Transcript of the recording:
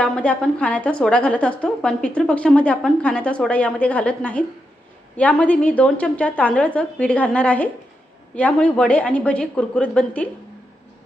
यामध्ये आपण खाण्याचा सोडा घालत असतो, पण पितृपक्षामध्ये आपण खाण्याचा सोडा यामध्ये घालत नाहीत. यामध्ये मी 2 चमचा तांदळाचं पीठ घालणार आहे. यामुळे वडे आणि भजी कुरकुरीत बनतील.